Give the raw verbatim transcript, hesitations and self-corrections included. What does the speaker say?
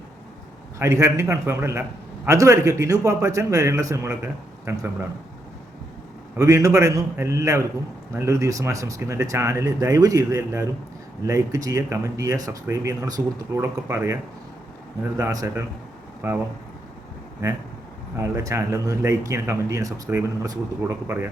ഹരിഹരനും confirmed അല്ല. അതുവരെയ്ക്ക് ടിനു പാപ്പച്ചൻ വരെയുള്ള സിനിമകളൊക്കെ കൺഫേംഡ് ആണ്. അപ്പോൾ വീണ്ടും പറയുന്നു, എല്ലാവർക്കും നല്ലൊരു ദിവസം ആശംസിക്കുന്നു. എന്റെ ചാനൽ ദയവ് ചെയ്ത് എല്ലാവരും ലൈക്ക് ചെയ്യുക, കമൻറ്റ് ചെയ്യുക, സബ്സ്ക്രൈബ് ചെയ്യുക, നിങ്ങളുടെ സുഹൃത്തുക്കളോടൊക്കെ പറയുക. അങ്ങനെ ദാസേട്ടൻ പാവം ഏഹ് ആളുടെ ചാനലൊന്ന് ലൈക്ക് ചെയ്യണം, കമൻറ്റ് ചെയ്യണം, സബ്സ്ക്രൈബ് ചെയ്യണം, നിങ്ങളുടെ സുഹൃത്തുക്കളോടൊക്കെ പറയുക.